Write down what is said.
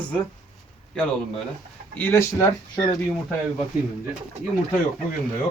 Hızlı. Gel oğlum böyle. İyileştiler. Şöyle bir yumurtaya bir bakayım önce. Yumurta yok. Bugün de yok.